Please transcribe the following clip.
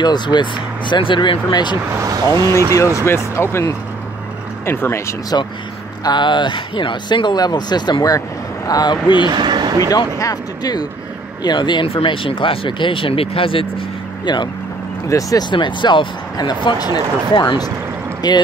Deals with sensitive information, only deals with open information. So, a single level system where we don't have to do, the information classification because it's, the system itself and the function it performs is.